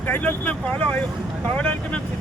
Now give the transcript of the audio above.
Guidelines మేము follow కావడానికి మేము.